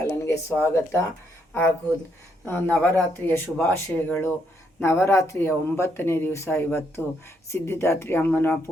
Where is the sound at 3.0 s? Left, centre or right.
Left.